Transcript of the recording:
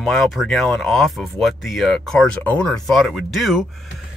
Mile per gallon off of what the car's owner thought it would do.